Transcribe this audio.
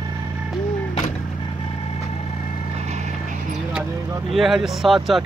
ये है जी 7 चाक।